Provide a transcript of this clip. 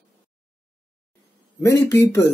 Many people